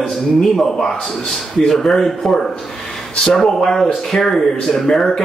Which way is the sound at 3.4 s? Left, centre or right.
Centre.